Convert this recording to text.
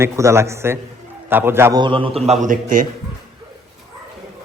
অনেক ক্ষুধা লাগছে। তারপর যাবো হলো নতুন বাবু দেখতে।